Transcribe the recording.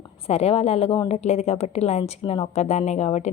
సరే వాళ్ళు ఎలాగో ఉండట్లేదు కాబట్టి లంచ్కి నేను ఒక్కదాన్నే కాబట్టి.